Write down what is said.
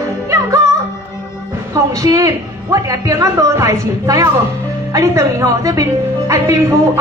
也毋过，放心，我一定平安无代志，知影无？啊，你转去吼，这边爱冰敷。